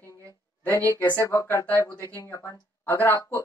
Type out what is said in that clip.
Then ये कैसे work करता है वो देखेंगे अपन। अगर आपको